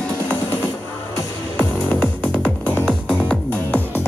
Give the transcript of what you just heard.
(no speech)